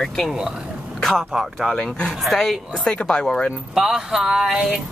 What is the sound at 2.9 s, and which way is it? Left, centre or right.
Speech, centre.